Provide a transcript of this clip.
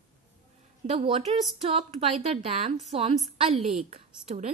The water stopped by the dam forms a lake. Students,